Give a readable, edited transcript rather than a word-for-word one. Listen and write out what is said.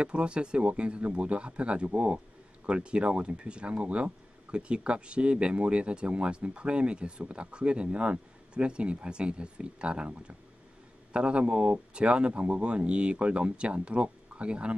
프로세스의 working set을 모두 합해가지고 그걸 D라고 지금 표시를 한 거고요. 그 D 값이 메모리에서 제공할 수 있는 프레임의 개수보다 크게 되면 thrashing이 발생이 될 수 있다라는 거죠. 따라서 뭐 제어하는 방법은 이걸 넘지 않도록 하게 하는.